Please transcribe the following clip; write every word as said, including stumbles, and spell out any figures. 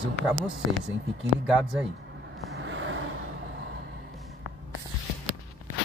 Pra vocês, hein? Fiquem ligados aí.